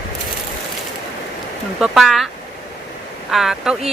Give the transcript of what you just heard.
หนุนป้าป้าเก้าอี้